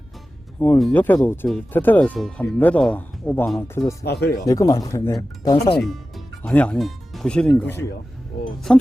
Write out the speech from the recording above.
오늘 옆에도 저 테트라에서 한 메다 오버 하나 터졌어요. 아, 그래요? 내 거 말고요. 내 다른 사람이. 아니. 90인가. 90이요?